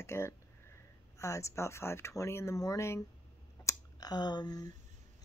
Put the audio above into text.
It's about 5:20 in the morning.